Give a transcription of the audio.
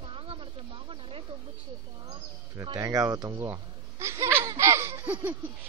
மாங்காய் மரத்துல மாங்காய் நிறைய தொங்குச்சுப்பா. தேங்காவை தொங்கும்.